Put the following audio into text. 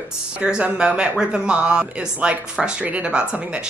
There's a moment where the mom is like frustrated about something that